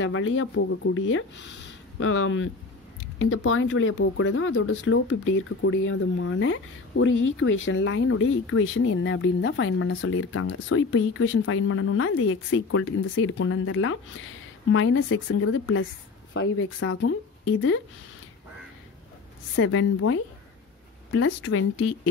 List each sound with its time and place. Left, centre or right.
0.0 s speech: left
19.5 s speech: left